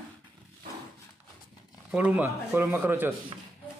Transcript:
Volume kerucut.